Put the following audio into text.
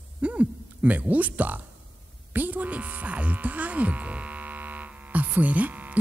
Me gusta, pero le falta algo. Afuera,